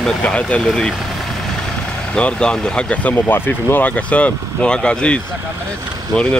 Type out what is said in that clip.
في حياة أهل الريف. النهارده عند الحاج حسام أبو عفيفي. منور حاج حسام، منور حاج عزيز، منورين.